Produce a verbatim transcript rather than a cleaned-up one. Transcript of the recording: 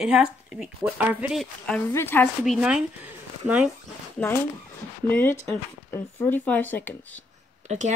It has to be our video. Our video has to be nine, nine, nine minutes and, and forty-five seconds. Okay.